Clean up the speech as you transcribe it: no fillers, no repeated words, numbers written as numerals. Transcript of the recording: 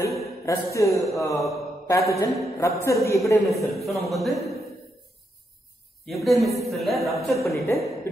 Rust pathogen rupture the epidermis cell. So நமக்கு வந்து epidermis செல்ல ரப்சர் பண்ணிட்டு.